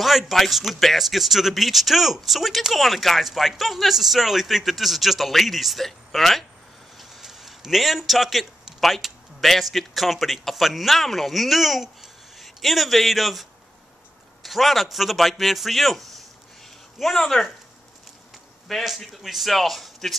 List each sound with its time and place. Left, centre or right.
0.0 s a man's voice: centre
18.7 s speech: centre